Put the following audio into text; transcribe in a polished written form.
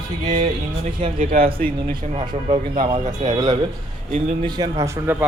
গিয়ে ইন্দোনেশিয়ান যেটা আছে, ইন্দোনেশিয়ান ভার্সনটাও কিন্তু আমার কাছে অ্যাভেলেবেল। ইন্দোনেশিয়ান ভার্সনটা।